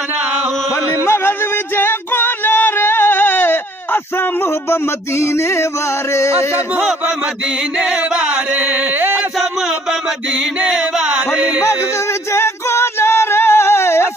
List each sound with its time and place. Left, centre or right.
1.0 s music: left
6.1 s a sound: left
7.8 s chant: centre; by 9.2 s right
9.4 s a sound: centre
10.3 s carnatic music: centre
11.3 s music: centre
11.6 s music: left